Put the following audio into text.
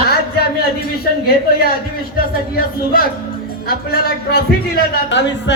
आज जे आम्ही अधिवेशन घेतो, या अधिवेशनासाठी या सोबत आपल्याला ट्रॉफी दिल्या जात.